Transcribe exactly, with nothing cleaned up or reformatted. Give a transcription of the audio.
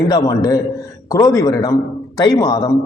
ஐந்தாம் ஆண்டு குரோதி வருடம் தை மாதம்.